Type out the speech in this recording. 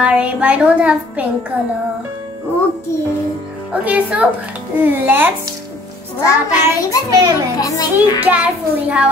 Areeb, I don't have pink color. Okay. Okay, so let's start our experiment. See carefully how